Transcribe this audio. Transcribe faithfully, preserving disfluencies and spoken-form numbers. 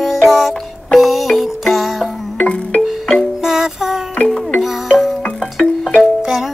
Let me down. Never not been.